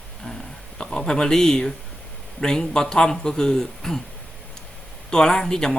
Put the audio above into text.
แล้วก็ primary range bottom ก็คือ ตัวล่างที่จะม